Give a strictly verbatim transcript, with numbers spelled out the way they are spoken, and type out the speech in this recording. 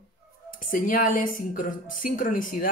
Señales, sincro- sincronicidad.